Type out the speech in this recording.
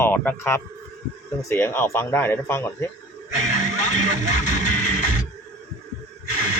อดนะครับ เครื่องเสียงเอาฟังได้เดี๋ยวฟังก่อนสิ